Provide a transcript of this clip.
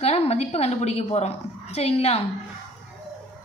மதிப்பை கண்டுபிடிக்க போகிறோம், சரிங்களா?